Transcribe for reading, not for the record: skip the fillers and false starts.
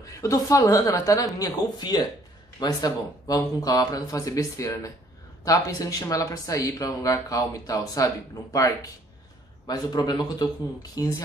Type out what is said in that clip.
Eu tô falando, ela tá na minha, confia. Mas tá bom, vamos com calma pra não fazer besteira, né? Tava pensando em chamar ela pra sair, pra um lugar calmo e tal, sabe? Num parque. Mas o problema é que eu tô com 15.